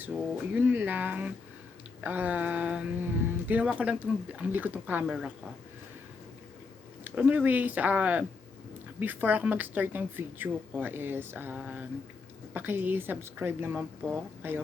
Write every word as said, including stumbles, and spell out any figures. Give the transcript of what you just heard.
So, yun lang. Um, ginawa ko lang itong, ang likot ng camera ko. Anyways, uh, before ako mag-start ng video ko is, um, paki-subscribe naman po kayo.